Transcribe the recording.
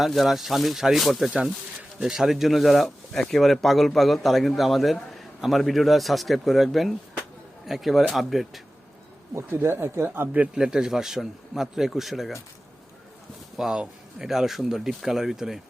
যারা স্বামী শাড়ি পরতে চান, যে শাড়ির জন্য যারা একেবারে পাগল পাগল, তারা কিন্তু আমার ভিডিওটা সাবস্ক্রাইব করে রাখবেন। একেবারে আপডেট, প্রতিটা একেবারে update latest version, মাত্র 2100 টাকা। ওয়াও, এটা আরো সুন্দর ডিপ কালার ভিতরে।